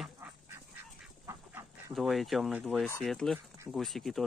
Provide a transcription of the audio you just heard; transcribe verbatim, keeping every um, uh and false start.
Двое темных, двое светлых. Гусики тоже.